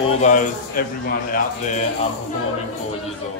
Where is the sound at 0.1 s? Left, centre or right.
Left.